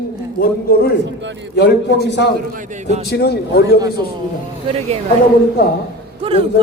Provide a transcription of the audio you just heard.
원고를 10번 이상 고치는 어려움이 있었습니다. 그러게 하다 보니까.